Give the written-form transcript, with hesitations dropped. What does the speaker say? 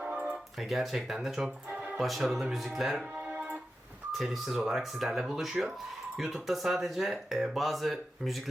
Gerçekten de çok başarılı müzikler telifsiz olarak sizlerle buluşuyor. YouTube'da sadece bazı müzikler